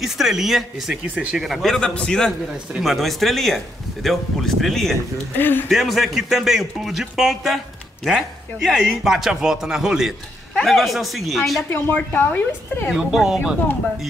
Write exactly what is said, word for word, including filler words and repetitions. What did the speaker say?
Estrelinha, esse aqui você chega na beira da piscina e manda uma estrelinha, entendeu? Pula estrelinha. Temos aqui também o pulo de ponta, né? E aí bate a volta na roleta. O negócio é o seguinte. Ainda tem o mortal e o estrela. E o bomba. E o bomba.